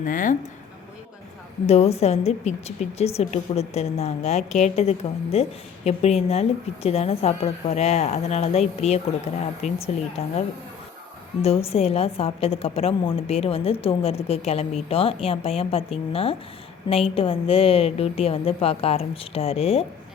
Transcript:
தோசை வந்து பிச்சு பிச்சு சுட்டு கொடுத்துருந்தாங்க. கேட்டதுக்கு வந்து எப்படி இருந்தாலும் பிச்சு தானே சாப்பிட போகிற, அதனால தான் இப்படியே கொடுக்குறேன் அப்படின்னு சொல்லிட்டாங்க. தோசையெல்லாம் சாப்பிட்டதுக்கப்புறம் 3 பேர் வந்து தூங்குறதுக்கு கிளம்பிட்டோம். என் பையன் பார்த்திங்கன்னா நைட்டு வந்து டியூட்டியை வந்து பார்க்க ஆரம்பிச்சிட்டாரு.